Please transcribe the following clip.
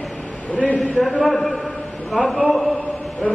Ladies and gentlemen, Dato.